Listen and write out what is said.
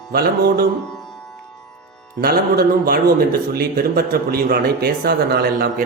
வளமோடும் நலமுடனும் வாழ்வோம் என்று சொல்லி பெரும்பற்ற புலியூரானை பேசாத நாளெல்லாம்.